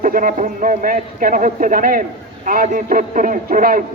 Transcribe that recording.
উত্তেজনাপূর্ণ ম্যাচ কেন হচ্ছে জানেন? আজই 36 জুলাই।